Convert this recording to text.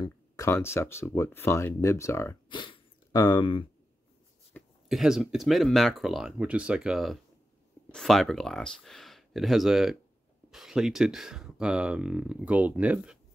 Concepts of what fine nibs are. It's made of Makrolon, which is like a fiberglass. It has a plated gold nib.